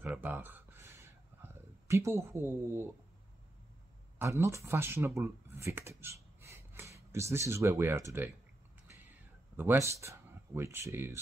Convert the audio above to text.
Karabakh, people who are not fashionable victims, because this is where we are today. The West, which is